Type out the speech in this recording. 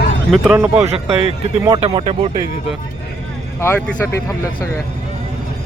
मित्रांनो, पाहू शकता किती मोठ्या मोठ्या बोट आहेत तिथं, आरतीसाठी थांबल्यात सगळ्या.